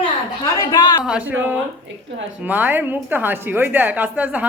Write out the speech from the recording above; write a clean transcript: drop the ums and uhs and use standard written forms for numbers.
আরে হাসো। একটু হাসো। মায়ের মুখ তো হাসি, ওই দেখ আস্তে আস্তে।